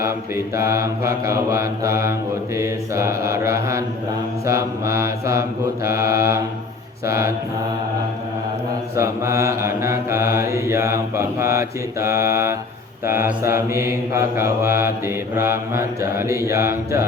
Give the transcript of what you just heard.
Yampidaṃ bhagavantaṃ uddissa arahantaṃ sammāsambuddhaṃ saddhā agārasmā anagāriyaṃ pabbajitā. Tasmiṃ bhagavati brahmacariyaṃ